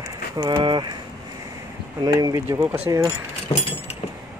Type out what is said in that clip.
Ano yung video ko kasi ano.